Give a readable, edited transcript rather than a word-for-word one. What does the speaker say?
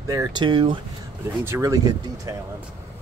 There too, but it needs a really good detailing.